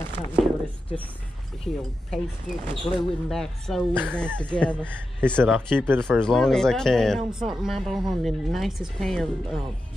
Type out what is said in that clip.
Something till it's just, he'll paste it and glue it and back, sew it back together. He said, I'll keep it for as long as I can. I bring home something, I brought home the nicest pair of